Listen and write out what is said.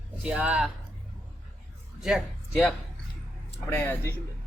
પછી આ Jack. Jack આપણે.